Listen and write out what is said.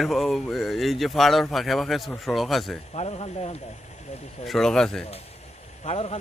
এই যে পাহাড়র ফাঁকে ফাঁকে সড়ক আছে। পাহাড়র কান্দায় কান্দায় সড়ক আছে। পাহাড়র।